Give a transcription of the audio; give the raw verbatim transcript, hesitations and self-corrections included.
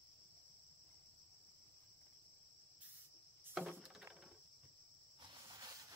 (no speech)